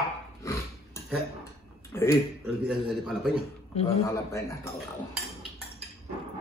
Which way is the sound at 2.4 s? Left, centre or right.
Centre.